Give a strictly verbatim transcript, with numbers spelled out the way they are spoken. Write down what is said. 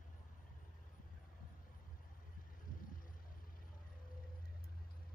(no speech)